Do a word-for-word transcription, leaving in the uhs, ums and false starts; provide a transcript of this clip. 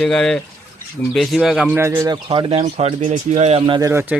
বেশিরভাগ আপনারা যদি খড় দেন, খড় দিলে কী হয় আপনাদের হচ্ছে।